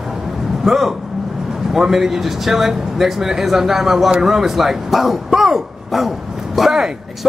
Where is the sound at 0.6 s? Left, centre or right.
Centre.